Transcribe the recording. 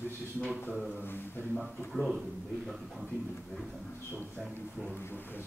This is not a remark to close the debate, but to continue the debate. And so thank you for your presence.